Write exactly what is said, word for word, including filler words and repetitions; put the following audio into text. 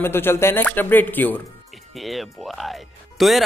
में। तो चलते हैं नेक्स्ट अपडेट की ओर। तो यार।